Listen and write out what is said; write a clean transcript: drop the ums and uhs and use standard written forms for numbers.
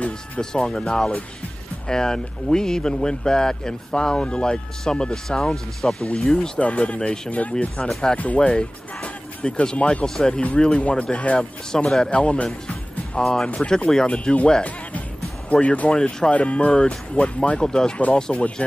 The Song of Knowledge. And we even went back and found like some of the sounds and stuff that we used on Rhythm Nation that we had kind of packed away, because Michael said he really wanted to have some of that element on, particularly on the duet, where you're going to try to merge what Michael does, but also what